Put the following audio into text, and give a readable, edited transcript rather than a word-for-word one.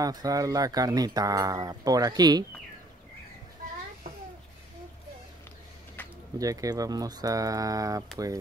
Asar la carnita por aquí, ya que vamos a